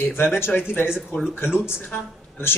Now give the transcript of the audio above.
והאמת שראיתי באיזה קלות, סליחה, אנשים.